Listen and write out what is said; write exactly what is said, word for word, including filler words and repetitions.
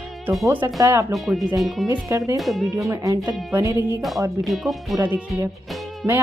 तो हो सकता है आप लोग कोई डिज़ाइन को मिस कर दें, तो वीडियो में एंड तक बने रहिएगा और वीडियो को पूरा देखिएगा। मैं।